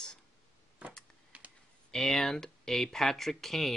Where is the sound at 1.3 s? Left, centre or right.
Right.